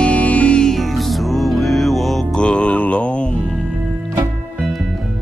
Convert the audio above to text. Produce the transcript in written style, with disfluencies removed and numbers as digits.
So we walk along.